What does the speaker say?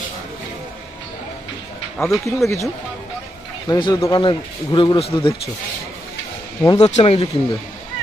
আদৌ কিনবে কিছু নাকি শুধু দোকানে ঘুরে ঘুরে শুধু দেখছো? মনে তো হচ্ছে না কিছু কিনবে।